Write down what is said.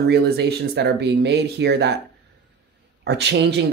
Realizations that are being made here that are changing